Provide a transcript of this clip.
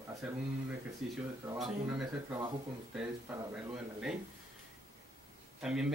Hacer un ejercicio de trabajo, una mesa de trabajo con ustedes para ver lo de la ley. También.